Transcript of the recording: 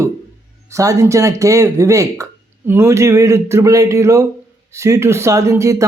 సాధించిన K Vivek Nuzvid triple ఐటీలో seat సాధించి.